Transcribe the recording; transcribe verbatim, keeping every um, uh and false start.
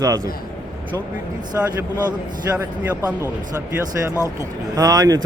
Lazım. Çok büyük değil, sadece bunu alıp ticaretini yapan da oluyor. Sadece piyasaya mal topluyor. Ha, aynen.